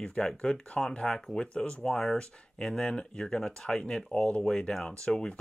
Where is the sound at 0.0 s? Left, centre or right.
Centre.